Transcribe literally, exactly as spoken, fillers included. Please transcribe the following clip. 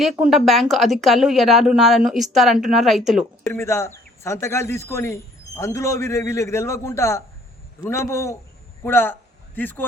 తెలియకుండా బ్యాంకు అధికారులు ఎలా రుణాలను ఇస్తారంటున్నారు రైతులు. పేరు మీద సంతకాలు తీసుకొని అందులో వీరు వీళ్ళకి తెలియకుండా రుణము కూడా తీసుకో.